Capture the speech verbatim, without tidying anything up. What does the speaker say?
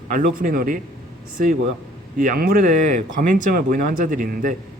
알로푸리놀이 쓰이고요. 이 약물에 대해 과민증을 보이는 환자들이 있는데.